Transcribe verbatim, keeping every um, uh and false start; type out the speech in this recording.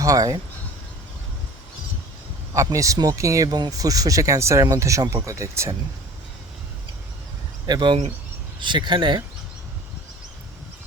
হয় আপনি স্মোকিং এবং ফুসফুসে ক্যান্সারের মধ্যে সম্পর্ক দেখছেন এবং সেখানে।